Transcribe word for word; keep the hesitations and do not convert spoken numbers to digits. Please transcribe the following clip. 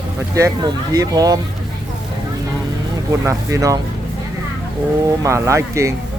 มาแจกมุมที่พร้อม อืมคุณนะพี่น้อง โอ้มาหลายเก่ง